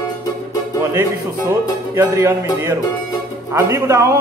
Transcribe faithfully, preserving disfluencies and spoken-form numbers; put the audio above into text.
Ronei Bicho Solto e Adriano Mineiro. Amigo da